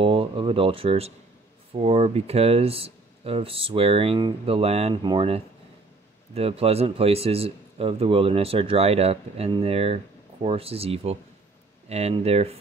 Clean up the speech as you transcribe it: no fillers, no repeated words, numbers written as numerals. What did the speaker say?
Of adulterers, for because of swearing the land mourneth, the pleasant places of the wilderness are dried up, and their course is evil, and their